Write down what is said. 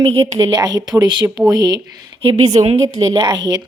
मी घेतलेले आहे थोडेसे पोहे, हे भिजवून घेतलेले आहेत.